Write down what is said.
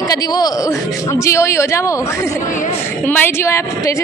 कदी वो जियो ही हो जा, वो माई जियो ऐप।